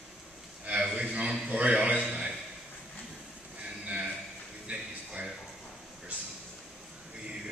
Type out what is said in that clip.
We've known Corey all his life, and we think he's quite a person. We